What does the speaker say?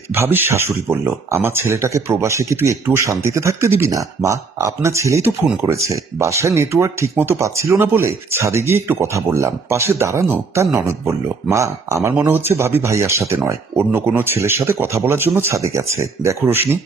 ভাবির শাশুড়ি বলল, আমার ছেলেটাকে প্রবাসে কি তুই একটুও শান্তিতে থাকতে দিবি না? মা, আপনার ছেলেই তো ফোন করেছে, বাসায় নেটওয়ার্ক ঠিক মতো পাচ্ছিল না বলে ছাদে গিয়ে একটু কথা বললাম। পাশে দাঁড়ানো তার ননদ বলল, মা, আমার মনে হচ্ছে ভাবি ভাইয়ার সাথে নয়, অন্য কোনো ছেলের সাথে কথা বলার জন্য ছাদে গেছে। দেখো রোশনি,